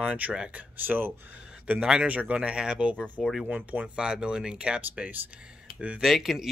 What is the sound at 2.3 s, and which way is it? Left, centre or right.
Speech, centre.